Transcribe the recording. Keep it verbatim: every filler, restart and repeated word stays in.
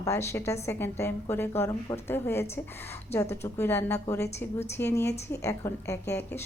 আবার সেটা second time করে গরম করতে হয়েছে। যতটুকুই রান্না করেছি গুছিয়ে নিয়েছি, এখন একে একে।